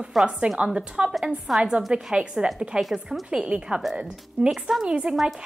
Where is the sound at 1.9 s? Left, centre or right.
Centre.